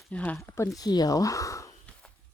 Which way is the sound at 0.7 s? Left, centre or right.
Left.